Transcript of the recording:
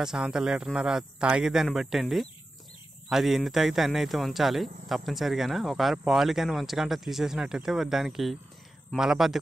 సాయంత్రం లీటర్న్నర తాగేదాన్ని బట్టి అండి. అది ఎన్ని తాగితే అన్నీ అయితే ఉంచాలి తప్పనిసరిగానే. ఒకవేళ పాలు కానీ ఉంచకుండా తీసేసినట్టయితే దానికి మలబద్ధకం.